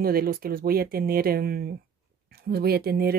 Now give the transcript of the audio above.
De los que los voy a tener.